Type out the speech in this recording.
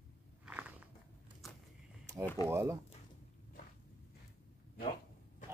Är det på eller? Ja.